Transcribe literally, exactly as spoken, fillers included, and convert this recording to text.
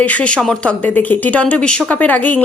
দেশের সমর্থকদের দেখি। টি টোয়েন্টি বিশ্বকাপের আগে।